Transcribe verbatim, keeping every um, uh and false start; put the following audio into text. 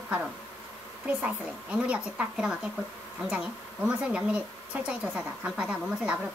바로. Precisely, 에누리 없이 딱 들어맞게 곧 당장에. 무엇을 면밀히 철저히 조사하다, 간파하다, 무엇을 납으로.